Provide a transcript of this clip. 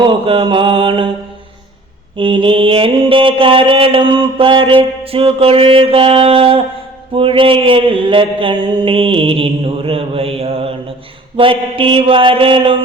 മോഹമാണ്. ഇനി എന്റെ കരളും പറിച്ചുകൊള്ളുക, പുഴയല്ല കണ്ണീരിനുറവയാണ്. വറ്റി വരളും.